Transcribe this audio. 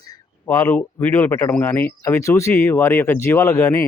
వారు వీడియోలు పెట్టడం కానీ, అవి చూసి వారి యొక్క జీవాలకు కానీ.